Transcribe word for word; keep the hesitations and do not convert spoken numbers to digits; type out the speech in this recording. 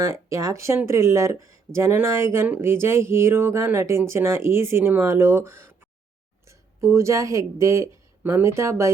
Action thriller Jana Nayagan. Vijay హీరోగా నటించిన ఈ సినిమాలో పూజా హెగ్డే, మమితా.